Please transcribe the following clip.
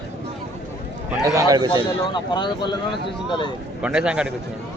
కొండసాం కాడికి వచ్చాను. కొండసాం కాడికి వచ్చాను.